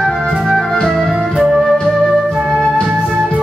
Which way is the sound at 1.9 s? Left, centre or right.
Centre.